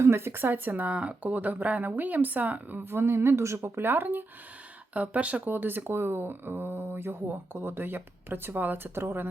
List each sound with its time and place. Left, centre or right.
0.0 s speech: right
0.7 s speech: right
2.8 s a woman's voice: right
3.8 s speech: right
4.9 s speech: right